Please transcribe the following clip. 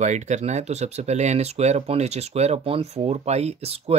Divide करना है। तो सबसे पहले n square upon h square upon 4 pi square।